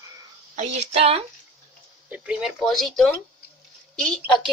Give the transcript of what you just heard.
Ahí está el primer pollito. Y aquí.